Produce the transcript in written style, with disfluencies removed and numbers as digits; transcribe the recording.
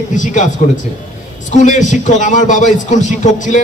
কৃষি কাজ করেছে। স্কুলের শিক্ষক, আমার বাবা স্কুল শিক্ষক ছিলেন।